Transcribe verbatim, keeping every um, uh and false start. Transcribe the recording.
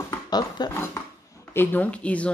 Hop. Et donc, ils ont